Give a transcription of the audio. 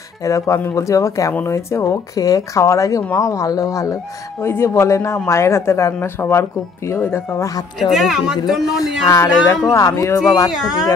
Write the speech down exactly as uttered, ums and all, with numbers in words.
এ দেখো আমি বলছি বাবা কেমন হয়েছে, ও খেয়ে খাওয়ার আগে মা ভালো ভালো, ওই যে বলে না মায়ের হাতে রান্না সবার খুব প্রিয়। ওই দেখো আমার হাতটাও দেখিয়ে দিল। আর এই দেখো আমিও বাবা থেকে।